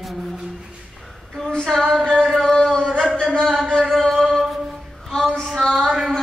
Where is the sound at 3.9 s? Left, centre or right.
Centre.